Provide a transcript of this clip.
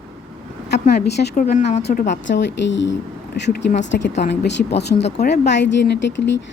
আপনারা বিশ্বাস করবেন না, আমার ছোটো বাচ্চাও এই শুটকি মাছটা খেতে অনেক বেশি পছন্দ করে। By genetically.